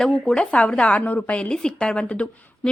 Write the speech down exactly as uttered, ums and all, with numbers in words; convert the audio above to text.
ಕೂಡ ಸಾವಿರದ ಆರುನೂರು ರೂಪಾಯಲ್ಲಿ ಸಿಗ್ತಾ ಇರುವಂಥದ್ದು.